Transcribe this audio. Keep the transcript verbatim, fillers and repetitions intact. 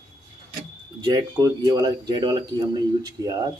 Z को ये वाला जेड वाला की हमने यूज किया।